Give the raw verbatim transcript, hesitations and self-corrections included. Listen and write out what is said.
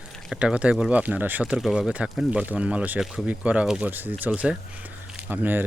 একটা কথাই বলবো, আপনারা সতর্কভাবে থাকবেন। বর্তমান মালয়েশিয়া খুবই কড়া পরিস্থিতি চলছে। আপনার।